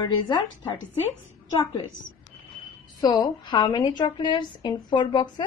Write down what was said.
Result 36 chocolates. So how many chocolates in 4 boxes?